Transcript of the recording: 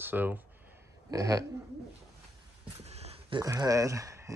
So it had